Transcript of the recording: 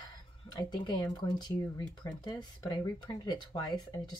I think I am going to reprint this, but I reprinted it twice and it just